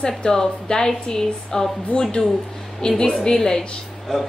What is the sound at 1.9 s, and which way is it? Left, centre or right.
Speech, left.